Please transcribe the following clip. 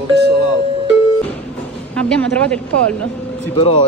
Ho visto l'altro. Abbiamo trovato il pollo. Sì, però.